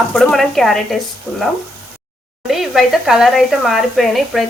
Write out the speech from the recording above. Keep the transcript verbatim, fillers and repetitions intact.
అప్పుడు మనం క్యారెట్ వేసుకుందాం. ఇవైతే కలర్ అయితే మారిపోయినాయి. ఇప్పుడైతే.